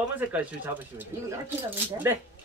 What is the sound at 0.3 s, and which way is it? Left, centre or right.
Speech, centre.